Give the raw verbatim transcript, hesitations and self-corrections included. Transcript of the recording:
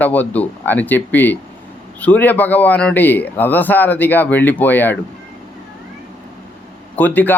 ఉండవద్దు అని చెప్పి సూర్యభగవానుడి రథసారథిగా వెళ్ళిపోయాడు. కొద్ది.